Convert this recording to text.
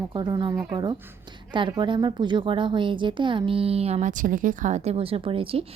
করো নম করো। তারপরে আমার পুজো করা হয়ে যেতে আমি আমার ছেলেকে খাওয়াতে বসে পড়েছি।